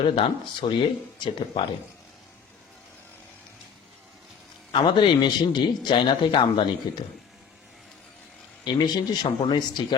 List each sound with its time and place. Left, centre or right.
0.0 s speech: left
4.7 s a man's voice: left
6.9 s speech: left
8.6 s a man's voice: left